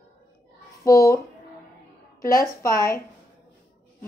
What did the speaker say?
4 plus 5.